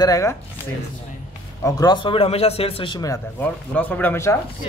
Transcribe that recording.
आएगा? सेल्स। और gross profit हमेशा सेल्स रेशियो में आता है। ग्रॉस प्रॉफिट हमेशा।